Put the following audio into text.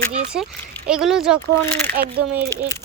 দিয়েছে। এগুলো যখন একদম।